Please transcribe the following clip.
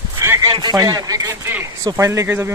So finally guys, अभी।